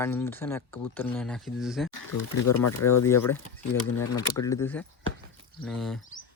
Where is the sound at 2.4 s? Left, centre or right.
Left.